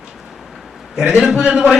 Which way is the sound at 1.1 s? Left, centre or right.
Centre.